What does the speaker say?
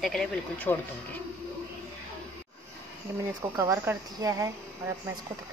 के लिए बिल्कुल छोड़ दूँगी। ये मैंने इसको कवर कर दिया है और अब मैं इसको।